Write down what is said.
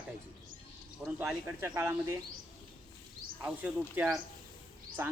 वाटायची. परंतु अलीकडच्या काळामध्ये औषध उपचार.